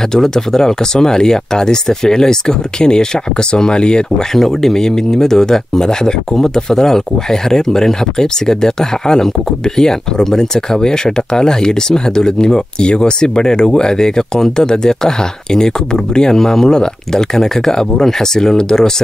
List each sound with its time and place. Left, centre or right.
0.1 s speech: centre
4.4 s speech: centre